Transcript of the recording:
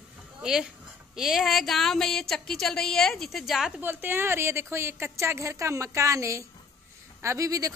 ये है गांव में ये चक्की चल रही है जिसे जात बोलते हैं। और ये देखो ये कच्चा घर का मकान है, अभी भी देखो।